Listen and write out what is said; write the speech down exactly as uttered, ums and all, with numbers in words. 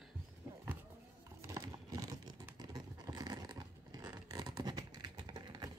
(no speech)